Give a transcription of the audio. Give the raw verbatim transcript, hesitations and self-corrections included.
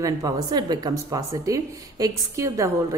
Even power, so it becomes positive. X cube the whole.